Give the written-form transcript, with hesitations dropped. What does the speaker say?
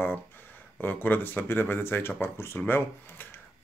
Cură de slăbire, vedeți aici parcursul meu.